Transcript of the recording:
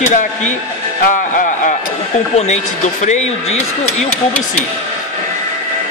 Tirar aqui o componente do freio, o disco e o cubo em si.